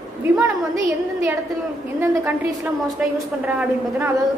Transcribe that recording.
விமானம் வந்து எந்தெந்த இடத்துல எந்தெந்த கண்ட்ரீஸ்லாம் மோஸ்ட்டாக யூஸ் பண்ணுறாங்க அப்படின்னு பார்த்தீங்கன்னா, அதாவது